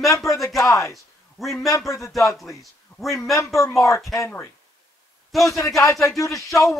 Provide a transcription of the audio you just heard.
Remember the guys. Remember the Dudleys. Remember Mark Henry. Those are the guys I do the show.